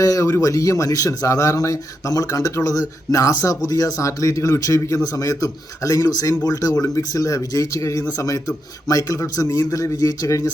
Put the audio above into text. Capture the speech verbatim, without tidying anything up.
ഒരു വലിയ മനുഷ്യൻ, സാധാരണ നമ്മൾ കണ്ടിട്ടുള്ളത് നാസ പുതിയ സാറ്റലൈറ്റുകൾ വിക്ഷേപിക്കുന്ന സമയത്തും അല്ലെങ്കിൽ ഉസൈൻ ബോൾട്ട് ഒളിമ്പിക്സിൽ വിജയിച്ചു കഴിയുന്ന സമയത്തും മൈക്കൽ ഫെൽപ്സ് നീന്തലിൽ വിജയിച്ചു കഴിഞ്ഞ.